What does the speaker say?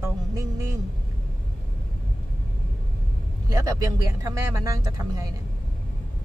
รงๆ นิ่งๆ เลี้ยวแบบเวียงๆ ถ้าแม่มานั่งจะทำยังไงเนี่ย